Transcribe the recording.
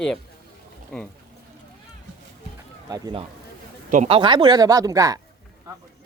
เอฟ ไปพี่น้อง ต้ม เอาขายผู้เดียวแต่บ้าตุ้มกะ